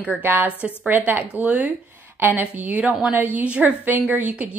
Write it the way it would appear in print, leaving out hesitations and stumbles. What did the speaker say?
Guys, to spread that glue. And if you don't want to use your finger, you could